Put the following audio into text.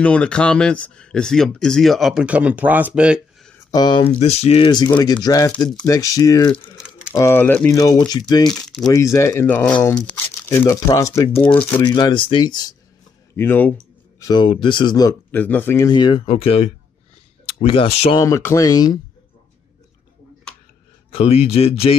Know in the comments, is he an up and coming prospect this year? Is he going to get drafted next year? Let me know what you think, where he's at in the prospect board for the United States. You know, so this is, look, there's nothing in here. Okay. We got Sean McLean, collegiate. J.